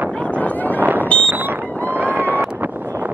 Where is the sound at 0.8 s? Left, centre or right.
Right.